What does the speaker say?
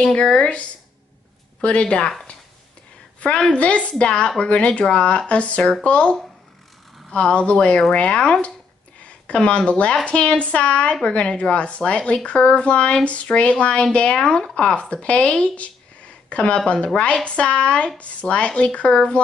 Fingers, put a dot. From this dot, we're going to draw a circle all the way around. Come on the left-hand side, we're going to draw a slightly curved line, straight line down off the page. Come up on the right side, slightly curved